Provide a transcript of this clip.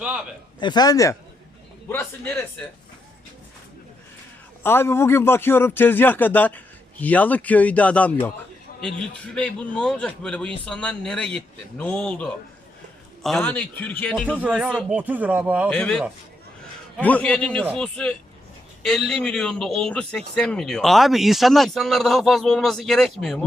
Abi Efendim. burası neresi? Abi bugün bakıyorum tezgah kadar Yalıköy'de adam yok. Lütfü Bey, bu ne olacak böyle? Bu insanlar nereye gitti? Ne oldu? Abi, Yani Türkiye'nin 30 lira yavrum, 30 lira abi. 30 Evet. lira. Türkiye'nin nüfusu 50 milyonda oldu 80 milyon. Abi insanlar İnsanlar daha fazla olması gerekmiyor mu?